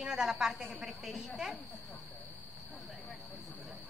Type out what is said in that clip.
Dalla parte che preferite.